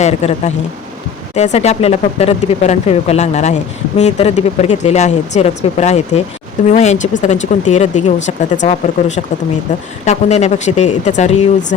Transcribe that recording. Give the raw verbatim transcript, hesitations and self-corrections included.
तयार करत आहे. त्यासाठी आपल्याला फक्त रद्दी पेपर आणि फेविकॉल लागणार आहे. मी इथं रद्दी पेपर घेतलेले आहेत, झेरॉक्स पेपर आहेत हे. तुम्ही वह्यांची, पुस्तकांची कोणतीही रद्दी घेऊ शकता, त्याचा वापर करू शकता तुम्ही. इथं टाकून देण्यापेक्षा ते त्याचा रियूज.